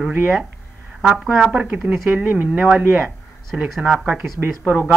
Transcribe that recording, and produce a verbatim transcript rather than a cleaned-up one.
जरूरी है, आपको यहाँ पर कितनी सैलरी मिलने वाली है, सिलेक्शन आपका किस बेस पर होगा।